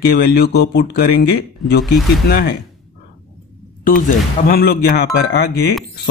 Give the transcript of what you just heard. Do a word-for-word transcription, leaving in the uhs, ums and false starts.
के वैल्यू को पुट करेंगे, जो कि कितना है, टू जेड। अब हम लोग यहाँ पर आगे।